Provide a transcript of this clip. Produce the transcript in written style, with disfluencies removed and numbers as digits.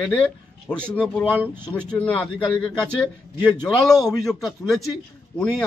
হরিশ্চন্দ্রপুর 1 সমষ্টি উন্নয়ন আধিকারিকের কাছে গিয়ে জোরালো অভিযোগটা তুলেছি। উনি